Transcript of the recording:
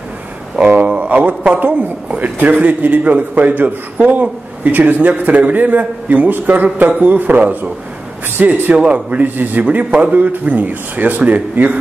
А вот потом трехлетний ребенок пойдет в школу, и через некоторое время ему скажут такую фразу: «Все тела вблизи Земли падают вниз, если их